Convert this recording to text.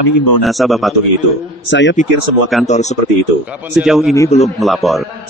Kami imbau nasabah patuhi itu. Saya pikir semua kantor seperti itu. Sejauh ini belum melapor.